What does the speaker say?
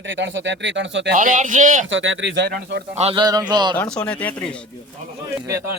333, 333, 333, જય રણછોડ. હા, જય રણછોડ. 333. 2 3.